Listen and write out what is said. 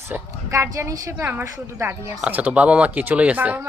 Guardian হিসেবে আমার শুধু দাদি আছে। আচ্ছা, তো বাবা মা কি চলে গেছে? বাবা মা।